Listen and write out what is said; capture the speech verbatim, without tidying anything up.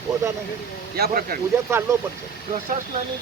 हो, जाणार. या प्रकरणी. उद्या चाललो पण. प्रशासनाने.